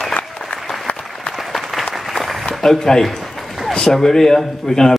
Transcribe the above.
Okay, so we're here, we're going to